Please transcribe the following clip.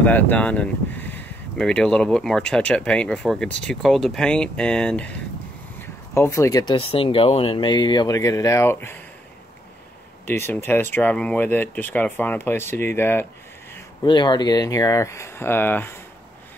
That done and maybe do a little bit more touch-up paint before it gets too cold to paint, and hopefully get this thing going and maybe be able to get it out, do some test driving with it. Just got to find a place to do that. Really hard to get in here.